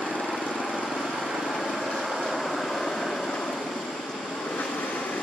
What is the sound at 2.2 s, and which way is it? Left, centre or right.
Vehicle, centre.